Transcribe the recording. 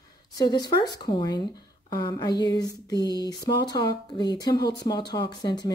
So this first coin, I used the Small Talk, the Tim Holtz Small Talk sentiment.